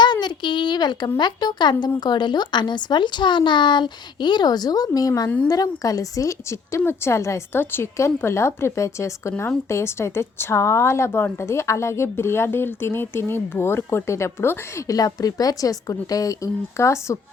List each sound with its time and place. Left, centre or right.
0.0 s a sound: left
1.2 s speech: left
14.8 s a woman's voice: left